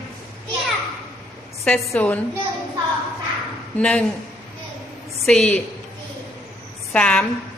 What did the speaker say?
เซต 0 1 2 3 1 4 3